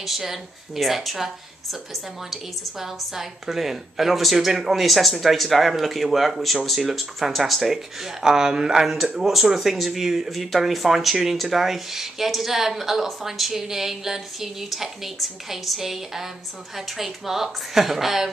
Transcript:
Etc. So it puts their mind at ease as well. So brilliant. And obviously we've been on the assessment day today, having a look at your work, which obviously looks fantastic. Yeah. And what sort of things have you done any fine tuning today? Yeah, I did a lot of fine tuning, learned a few new techniques from Katie, some of her trademarks. Right.